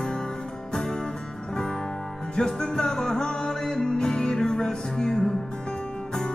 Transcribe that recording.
Just another heart in need of rescue.